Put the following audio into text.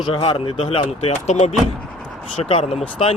Дуже гарний доглянутий автомобіль в шикарному стані.